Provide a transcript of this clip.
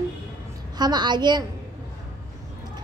हम आगे।